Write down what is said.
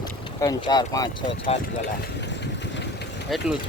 3, 4, 5, 6, 7 ગલા એટલું જ.